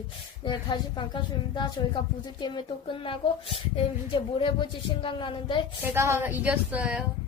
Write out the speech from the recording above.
네, 다시 반갑습니다. 저희가 보드게임이 또 끝나고 이제 뭘 해볼지 생각나는데 제가 이겼어요.